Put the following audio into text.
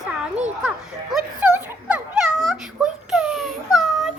สาวนี่ก็อุ๊ยสู้ชุดแบบเลยอุ้ยเก๋มาก